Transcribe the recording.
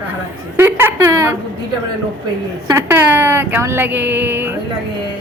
হারাচ্ছিস। আমার বুদ্ধিটা এবারে লোপ পেয়ে গিয়েছে। কেমন লাগে? ভালোই লাগে।